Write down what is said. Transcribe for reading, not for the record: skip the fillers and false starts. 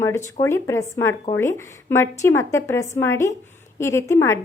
ಮಡಚ್ಕೊಳ್ಳಿ, press ಮಾಡ್ಕೊಳ್ಳಿ, ಮಡಚಿ ಮತ್ತೆ press ಮಾಡಿ ಈ ರೀತಿ.